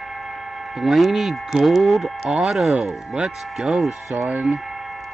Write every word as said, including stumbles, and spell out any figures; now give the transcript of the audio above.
Blaney Gold Auto. Let's go, son.